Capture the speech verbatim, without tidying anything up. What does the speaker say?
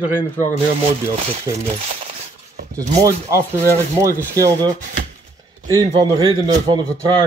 Iedereen het wel een heel mooi beeld gaat vinden. Het is mooi afgewerkt, mooi geschilderd. Een van de redenen van de vertraging.